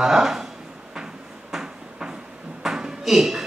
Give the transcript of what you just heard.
1।